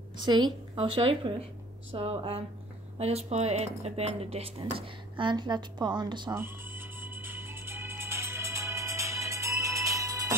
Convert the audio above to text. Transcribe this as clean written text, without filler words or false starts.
See, I'll show you proof. So I just put it a bit in the distance, and let's put on the song.